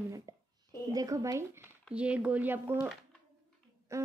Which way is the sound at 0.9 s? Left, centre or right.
Right.